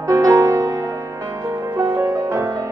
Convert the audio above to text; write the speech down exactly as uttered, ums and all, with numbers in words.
(no speech)